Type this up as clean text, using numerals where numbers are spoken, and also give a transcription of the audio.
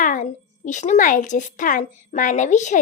विष्णुमायेचे स्थान मानवी.